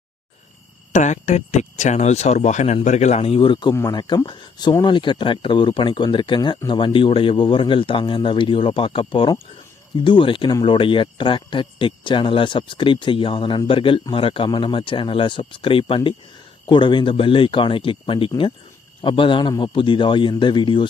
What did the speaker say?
Tractor tech channel சார்பாக நண்பர்கள் அனைவருக்கும் வணக்கம். சோனாலிகா டிராக்டர் விற்பனைக்கு வந்திருக்குங்க. இந்த வண்டியோடைய விவரங்கள் தாங்க இந்த வீடியோவில் பார்க்க போகிறோம். இதுவரைக்கும் நம்மளுடைய டிராக்டர் டெக் சேனலை சப்ஸ்கிரைப் செய்யாத நண்பர்கள் மறக்காமல் நம்ம சேனலை சப்ஸ்கிரைப் பண்ணி கூடவே இந்த பெல் ஐக்கானை கிளிக் பண்ணிக்கங்க. அப்போ தான் நம்ம புதிதாக எந்த வீடியோஸ்